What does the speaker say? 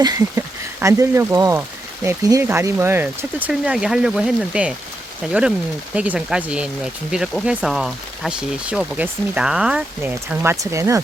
안 되려고 네, 비닐 가림을 철두철미하게 하려고 했는데, 자, 여름 되기 전까지 네, 준비를 꼭 해서 다시 씌워 보겠습니다. 네, 장마철에는.